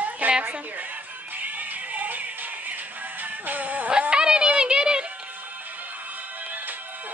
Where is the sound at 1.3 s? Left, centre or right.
Right.